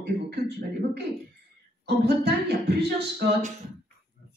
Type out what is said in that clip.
Évoquer ou tu vas l'évoquer. En Bretagne, il y a plusieurs Scott.